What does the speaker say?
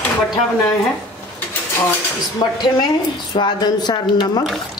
मट्ठा बनाए हैं और इस मट्ठे में स्वाद अनुसार नमक।